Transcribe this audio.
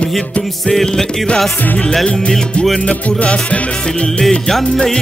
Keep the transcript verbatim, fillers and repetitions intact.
හිතුම් සේල ඉරා සිහිලැල් නිල් ගුවන පුරා සැනසිල්ලේ යන්න.